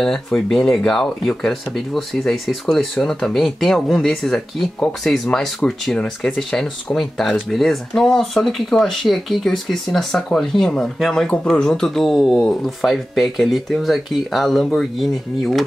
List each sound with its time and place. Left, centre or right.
0.0 s speech: centre